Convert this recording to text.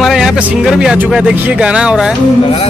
हमारे यहाँ पे सिंगर भी आ चुका है, देखिए गाना हो रहा है।